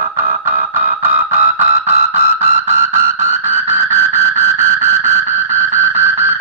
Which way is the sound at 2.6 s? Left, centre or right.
Right.